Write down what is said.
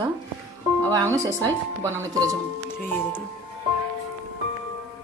अब आउनुहोस् यसलाई बनाउनेतिर जाउँ।